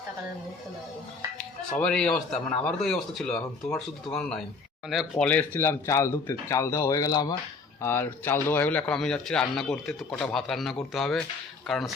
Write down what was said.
সবার এই অবস্থা, মানে আমারও তো এই অবস্থা ছিল, এখন তোমার শুধু তোমার নাই। মানে কলে এসেছিলাম চাল ধুতে, চাল দেওয়া হয়ে গেল আমার, আর চাল দেওয়া হয়ে গেলো। এখন আমি যাচ্ছি রান্না করতে, তো কটা ভাত রান্না করতে হবে, কারণ।